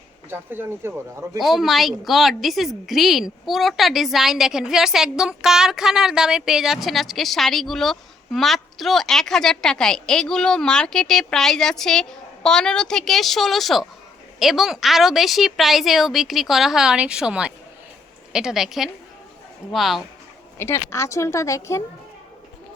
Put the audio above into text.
যাতে যা নিতে পারে আরো বেশি। Oh my God, this is green. পুরোটা ডিজাইন দেখেন ভিউয়ার্স, একদম কারখানার দামে পেয়ে যাচ্ছেন আজকে শাড়িগুলো মাত্র 1000 টাকায়। এগুলো মার্কেটে প্রাইস আছে 1500 থেকে 1600 এবং আরও বেশি প্রাইসেও বিক্রি করা হয় অনেক সময়। এটা দেখেন, ওয়াও, এটার আঁচলটা দেখেন।